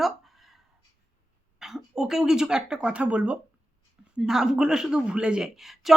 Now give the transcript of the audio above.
ওকেও কিছু একটা কথা বলবো, নামগুলো শুধু ভুলে যাই।